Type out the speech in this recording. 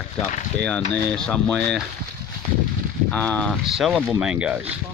Up down there somewhere are sellable mangoes.